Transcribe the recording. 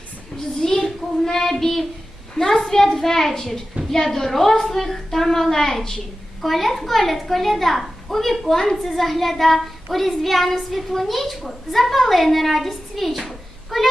Зірку в небі на святвечір для дорослих та малечі. Коляд, коляд, коляда, у віконце загляда, у різдвяну світлу нічку запали на радість свічку.